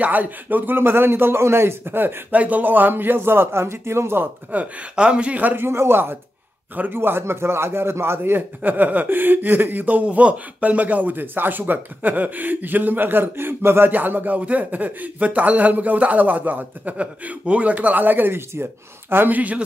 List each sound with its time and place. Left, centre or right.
0.0 s speech: right
4.5 s a man's voice: right
5.6 s speech: right
6.7 s a man's voice: right
7.0 s a man's voice: right